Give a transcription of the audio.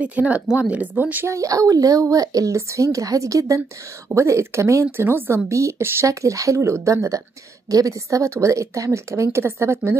هنا مجموعة من ال sponge يعني أو اللي هو الاسفنج العادي جدا، وبدات كمان تنظم بيه الشكل الحلو اللي قدامنا ده. جابت السبت وبدات تعمل كمان كده السبت من.